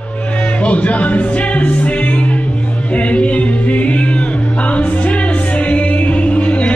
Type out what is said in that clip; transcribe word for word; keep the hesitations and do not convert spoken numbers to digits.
Oh, Justin. All this jealousy and envy. All this jealousy.